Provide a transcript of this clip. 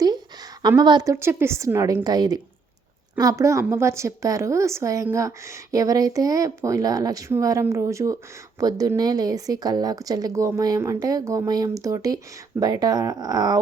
అమ్మవారితో చెప్పిస్తున్నాడు ఇంకా ఇది. అప్పుడు అమ్మవారు చెప్పారు స్వయంగా, ఎవరైతే ఇలా లక్ష్మీవారం రోజు పొద్దున్నే లేచి కల్లాకు చల్లి గోమయం అంటే గోమయంతో బయట.